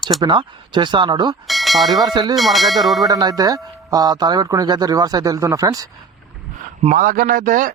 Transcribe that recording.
చెప్పిన చేస్తా అన్నాడు. రివర్స్ వెళ్ళి మనకైతే రోడ్ పెట్టని అయితే తలపెట్టుకుని అయితే రివర్స్ అయితే వెళ్తున్నా ఫ్రెండ్స్. మా దగ్గరనైతే.